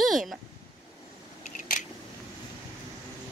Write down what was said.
Team.